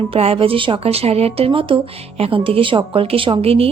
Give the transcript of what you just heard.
প্রায় বাজে সকাল 8:30টার মতো। এখন থেকে সকলকে সঙ্গে নিয়ে।